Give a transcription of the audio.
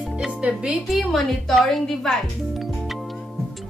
Is the BP monitoring device.